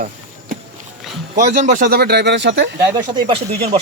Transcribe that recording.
কয়জন বসা যাবে ড্রাইভারের সাথে? ড্রাইভারের সাথে এই পাশে দুইজন।